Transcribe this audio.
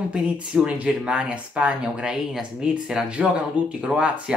Competizione Germania, Spagna, Ucraina, Svizzera, giocano tutti, Croazia.